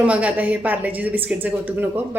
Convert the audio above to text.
मग आता हे पार्लेजी बिस्किटचं कौतुक नको.